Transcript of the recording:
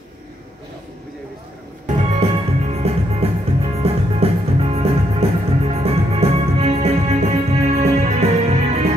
Vijay.